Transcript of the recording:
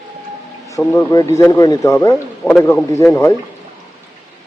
সুন্দর করে ডিজাইন করে নিতে হবে, অনেক রকম ডিজাইন হয়।